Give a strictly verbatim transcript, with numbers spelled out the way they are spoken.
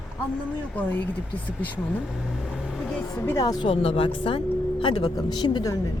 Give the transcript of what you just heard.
Anlamı yok oraya gidip de sıkışmanın. Bir geçsin, bir daha soluna baksan. Hadi bakalım şimdi dönelim.